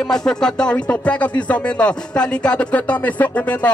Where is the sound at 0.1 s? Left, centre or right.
Centre.